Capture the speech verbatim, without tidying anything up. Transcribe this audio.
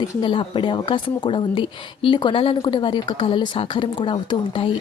ఆర్థికంగా లాభపడే అవకాశం కూడా ఉంది. ఇల్లు కొనాలనుకునే వారి యొక్క కలలు సాకారం కూడా అవుతూ ఉంటాయి.